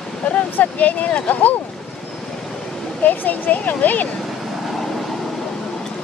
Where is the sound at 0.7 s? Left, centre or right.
Left.